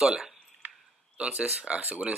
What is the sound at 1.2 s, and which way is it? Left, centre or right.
Speech, right.